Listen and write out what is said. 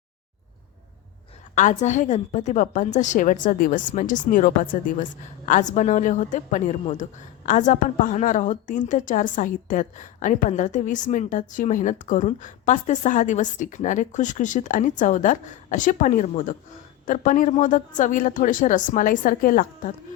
आज आहे गणपती बाप्पांचा शेवटचा दिवस, म्हणजेच निरोपाचा दिवस. आज बनवले होते पनीर मोदक. आज आपण पाहणार आहोत 3 ते 4 साहित्यात आणि 15 ते 20 मिनिटाची मेहनत करून 5 ते 6 दिवस टिकणारे खुशखुशीत आणि चवदार असे पनीर मोदक. तर पनीर मोदक चवीला थोडेसे रसमलाईसारखे लागतात.